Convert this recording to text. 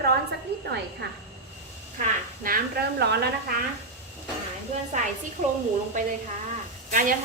ร้อนสักนิดหน่อยค่ะ ค่ะ น้ำเริ่มร้อนแล้วนะคะ เพื่อนใส่ซี่โครงหมูลงไปเลยค่ะ การจะ